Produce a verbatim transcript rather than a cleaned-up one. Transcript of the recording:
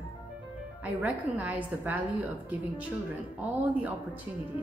I recognize the value of giving children all the opportunities.